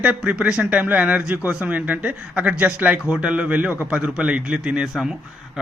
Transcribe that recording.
అంటే ప్రిపరేషన్ టైంలో ఎనర్జీ కోసం ఏంటంటే అక్కడ జస్ట్ లైక్ హోటల్లో వెళ్ళి ఒక 10 రూపాయల ఇడ్లీ తినేసాము.